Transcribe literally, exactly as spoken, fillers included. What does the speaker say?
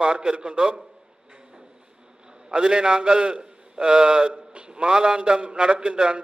பார்க்க இருக்கின்றோம். அதிலே நாங்கள் மாதாந்தம் நடக்கின்ற அந்த